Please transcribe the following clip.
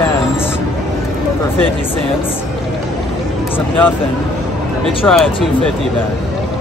Tens for 50 cents. Some nothing. Let me try a 250 bet.